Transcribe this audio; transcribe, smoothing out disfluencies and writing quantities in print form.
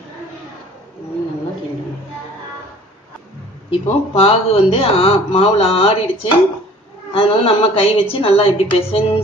நல்லா கிண்டணும். இப்போ பாகு வந்து மாவில் ஆறிடுச்சு. அதனால நம்ம கை வச்சு நல்லா இப்படி பிசைஞ்சு.